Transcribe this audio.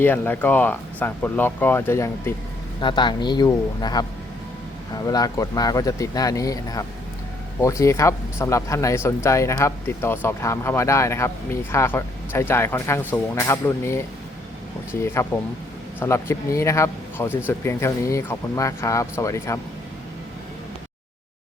ยน แล้วก็สั่งปลดล็อกก็จะยังติดหน้าต่างนี้อยู่นะครับ เวลากดมาก็จะติดหน้านี้นะครับ โอเคครับสำหรับท่านไหนสนใจนะครับ ติดต่อสอบถามเข้ามาได้นะครับ มีค่าใช้จ่ายค่อนข้างสูงนะครับ รุ่นนี้ โอเคครับผมสำหรับคลิปนี้นะครับ ขอสิ้นสุดเพียงเท่านี้ขอบคุณมากครับ สวัสดีครับ